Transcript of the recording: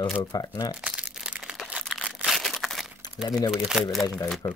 Ho-Oh pack next. Let me know what your favourite legendary Pokemon.